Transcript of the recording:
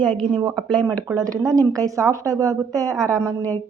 ನೀವು ಅಪ್ಲೈ ಮಾಡ್ಕೊಳ್ಳೋದ್ರಿಂದ ನಿಮ್ಮ ಕೈ ಸಾಫ್ಟಾಗೂ ಆಗುತ್ತೆ, ಆರಾಮಾಗಿ.